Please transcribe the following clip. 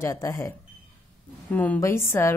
जाता है। Mumbai serve.